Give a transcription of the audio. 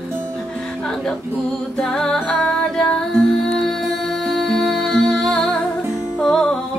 Anggap ku tak ada. Oh.